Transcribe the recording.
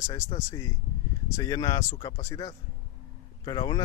Esta sí se llena a su capacidad, pero aún